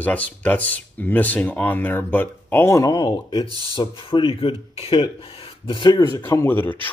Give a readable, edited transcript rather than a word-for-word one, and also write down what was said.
That's missing on there. But all in all, it's a pretty good kit. The figures that come with it are